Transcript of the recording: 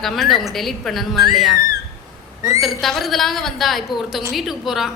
Comment அவங்க delete பண்ணணுமா இல்லையா? ஒருத்தர் தவறுதலாக வந்தால், இப்போ ஒருத்தவங்க வீட்டுக்கு போகிறோம்.